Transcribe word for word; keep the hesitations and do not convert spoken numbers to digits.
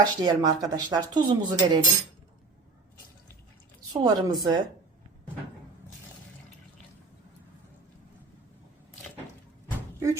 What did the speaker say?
Başlayalım arkadaşlar. Tuzumuzu verelim. Sularımızı. üç.